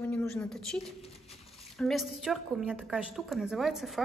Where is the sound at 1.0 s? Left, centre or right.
Centre.